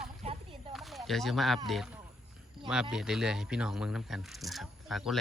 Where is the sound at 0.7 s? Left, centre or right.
Centre.